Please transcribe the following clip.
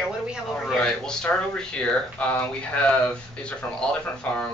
What do we have over here? All right, we'll start over here. We have, these are from all different farms.